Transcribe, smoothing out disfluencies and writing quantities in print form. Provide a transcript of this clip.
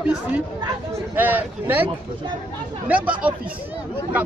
PC, NEC, Labour Office.